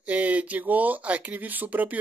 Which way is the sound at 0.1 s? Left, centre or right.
Right.